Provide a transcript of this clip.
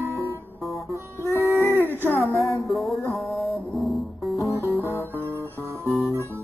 Please come and blow your horn.